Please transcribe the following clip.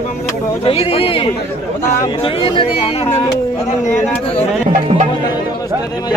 చెయ్యనది.